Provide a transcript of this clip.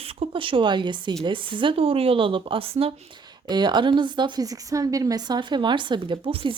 Kupa şövalyesiyle size doğru yol alıp aslında aranızda fiziksel bir mesafe varsa bile bu fiziksel